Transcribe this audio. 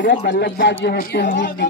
बल्लेबाजी होते हुए।